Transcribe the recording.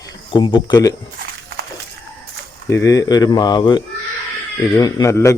കുമ്പുക്കൽ. ഇത് ഒരു മാവ്. ഇത് നല്ല.